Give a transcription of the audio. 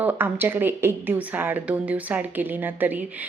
आमच्याकडे एक दिवसाआड, 2 दिवसाआड केली ना तरी.